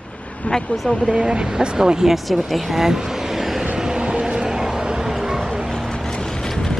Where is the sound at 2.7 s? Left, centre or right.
Centre.